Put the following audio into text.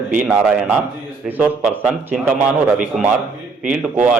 B Narayana, resource person Chintamanu Ravikumar, field.